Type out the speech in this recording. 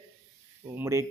Umureke.